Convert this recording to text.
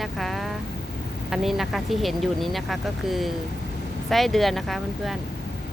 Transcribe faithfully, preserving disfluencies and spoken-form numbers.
นะคะ อันนี้นะคะที่เห็นอยู่นี้นะคะก็คือ ไส้เดือนนะคะเพื่อนๆ